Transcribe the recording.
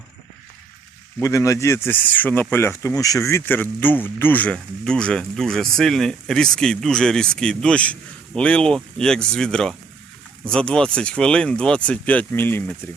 Будемо надіятися, що на полях, тому що вітер дув дуже, дуже, дуже сильний, різкий, дуже різкий дощ, лило як з відра. За 20 хвилин 25 мм.